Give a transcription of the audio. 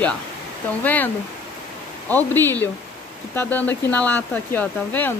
Ó, tão vendo? Ó o brilho que tá dando aqui na lata aqui, ó, tá vendo?